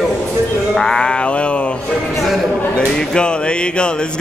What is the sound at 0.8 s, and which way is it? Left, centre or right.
Music, centre.